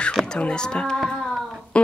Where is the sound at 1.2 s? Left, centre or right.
Centre.